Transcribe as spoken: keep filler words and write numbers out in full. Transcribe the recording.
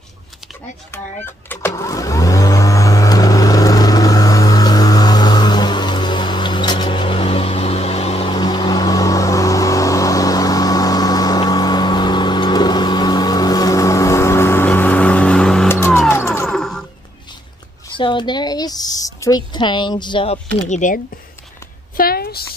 Let's start. So there is three kinds of needed. First,